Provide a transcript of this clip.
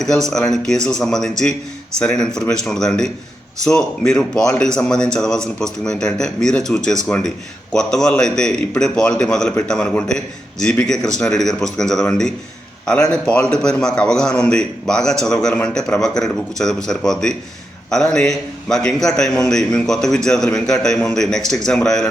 Articles అలానే కేసులకు సంబంధించి సరైన ఇన్ఫర్మేషన్ ఉండదండి. సో మీరు పాలిటీకి సంబంధించి చదవాల్సిన పుస్తకం ఏంటంటే మీరే చూస్ చేసుకోండి. కొత్త వాళ్ళు అయితే ఇప్పుడే పాలిటీ మొదలు పెట్టామనుకుంటే జీబీకే కృష్ణారెడ్డి గారి పుస్తకం చదవండి. అలానే పాలిటీ పైన మాకు అవగాహన ఉంది, బాగా చదవగలమంటే ప్రభాకర్ రెడ్డి బుక్ చదువు సరిపోద్ది. అలానే మాకు ఇంకా టైం ఉంది, మేము కొత్త విద్యార్థులు, ఇంకా టైం ఉంది, నెక్స్ట్ ఎగ్జామ్ రాయాలంటే.